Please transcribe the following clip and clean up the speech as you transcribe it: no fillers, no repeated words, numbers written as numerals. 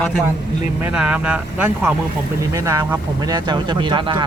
มาถึงริมแม่น้ำนะ ด้านขวามือผมเป็นริมแม่น้ำครับ ผมไม่แน่ใจว่าจะมีร้านอาหาร